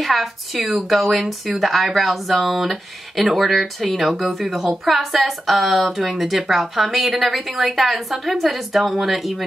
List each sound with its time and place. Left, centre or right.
0.0 s speech: centre